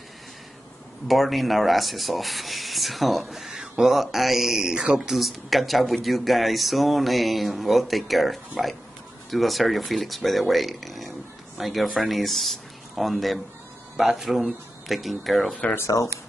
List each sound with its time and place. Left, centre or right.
1.0 s speech: centre
3.5 s a sound: centre
3.9 s speech: centre
5.1 s speech: centre
15.7 s speech: left